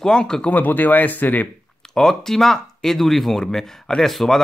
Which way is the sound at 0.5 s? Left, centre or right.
Left.